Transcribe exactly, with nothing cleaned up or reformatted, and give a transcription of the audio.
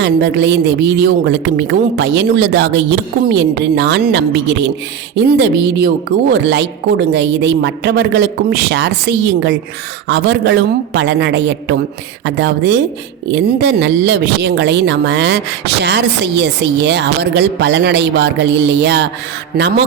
அன்பர்களே, இந்த வீடியோ உங்களுக்கு மிகவும் பயனுள்ளதாக இருக்கும் என்று நான் நம்புகிறேன். இந்த வீடியோவுக்கு ஒரு லைக் கொடுங்க. இதை மற்றவர்களுக்கும் ஷேர் செய்யுங்கள், அவர்களும் பலனடையட்டும். அதாவது எந்த நல்ல விஷயங்களை நம்ம ஷேர் செய்ய செய்ய அவர்கள் பலனடைவார்கள் இல்லையா? நம.